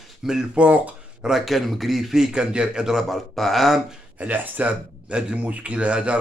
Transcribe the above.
من الفوق راه كان مقريفي، كان داير إضراب على الطعام على حساب هذا المشكل هذا.